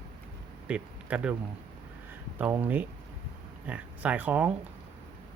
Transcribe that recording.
ติดกระดุม ตรงนี้ สายคล้อง